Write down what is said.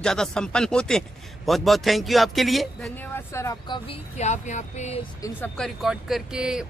ज़्यादा संपन्न होते हैं। बहुत बहुत thank you आपके लिए। धन्यवाद सर आपका भी कि आप यहाँ पे इन सब का रिकॉर्ड करके।